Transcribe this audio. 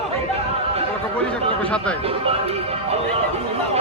1,25,000, 1,27,000।